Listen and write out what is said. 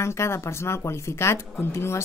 Manca de personal qualificat continua.